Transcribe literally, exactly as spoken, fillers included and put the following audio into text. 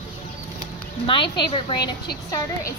My favorite brand of chick starter is